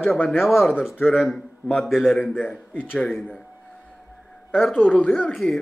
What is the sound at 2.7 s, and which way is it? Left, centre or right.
Speech, left.